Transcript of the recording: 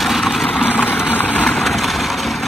(no speech)